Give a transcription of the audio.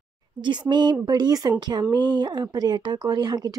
जिसमें बड़ी संख्या में पर्यटक और यहाँ के जो।